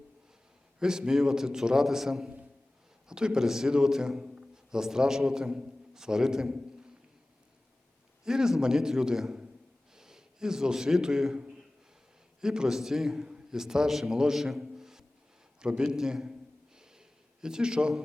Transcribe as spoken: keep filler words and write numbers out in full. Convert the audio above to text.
Висміювати, цуратися, а то й переслідувати, застрашувати, сварити. Є різноманітні люди, і з освітою, і прості, і старші, молодші, робітні, і ті, що